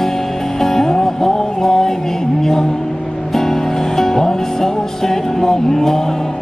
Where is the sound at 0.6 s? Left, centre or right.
Centre.